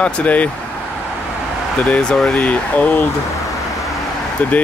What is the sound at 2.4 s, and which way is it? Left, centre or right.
Speech, centre.